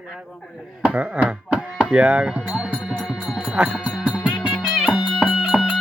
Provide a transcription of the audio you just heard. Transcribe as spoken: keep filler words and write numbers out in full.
ஆ ஆ. யா.